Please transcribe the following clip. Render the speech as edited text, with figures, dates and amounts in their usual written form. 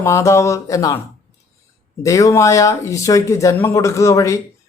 മാതാവ് എന്നാണ്. ദൈവമായ ഈശോയ്ക്ക് ജന്മം കൊടുക്കുക വഴി.